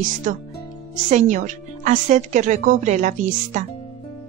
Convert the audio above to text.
Cristo. Señor, haced que recobre la vista.